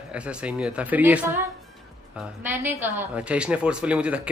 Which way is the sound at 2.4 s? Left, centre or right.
Centre.